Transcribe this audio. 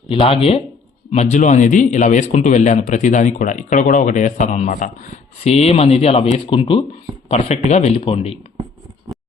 ఇలాగే మధ్యలో అనేది ఇలా వేసుకుంటూ వెళ్ళాను ప్రతిదానికి కూడా. ఇక్కడ కూడా ఒకటి వేస్తాను అనమాట. సేమ్ అనేది అలా వేసుకుంటూ పర్ఫెక్ట్గా వెళ్ళిపోండి.